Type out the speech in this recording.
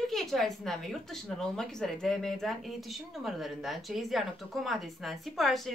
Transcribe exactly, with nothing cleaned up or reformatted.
Türkiye içerisinden ve yurt dışından olmak üzere D M'den, iletişim numaralarından, çeyizdiyar nokta com adresinden siparişlerinizi